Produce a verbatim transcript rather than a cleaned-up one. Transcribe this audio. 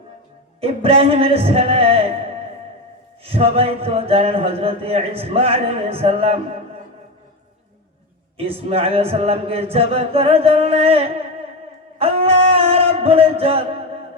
ইব্রাহিমের ছেলে, সবাই তো জানেন হযরত ইসমাঈল আলাইহিস সালাম। ইসমাঈল আলাইহিস সালামকে জবাই করার জন্য আল্লাহ রাব্বুল ইজ্জত।